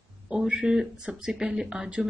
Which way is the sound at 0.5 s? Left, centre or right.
Right.